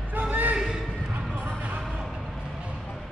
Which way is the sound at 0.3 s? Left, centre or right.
Right.